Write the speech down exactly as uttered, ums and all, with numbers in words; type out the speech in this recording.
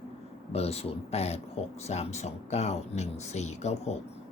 เบอร์ ศูนย์ แปด หก สาม สอง เก้า หนึ่ง สี่ เก้า หก